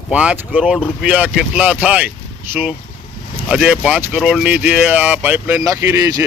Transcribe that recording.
5 કરોડ રૂપિયા કેટલા થાય? શું આજે 5 કરોડની જે આ પાઇપલાઇન નાખી રહી છે.